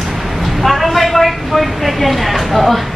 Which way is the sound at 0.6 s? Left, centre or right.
Centre.